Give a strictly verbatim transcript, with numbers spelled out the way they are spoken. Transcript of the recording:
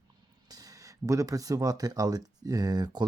Буде працювати, але е, коли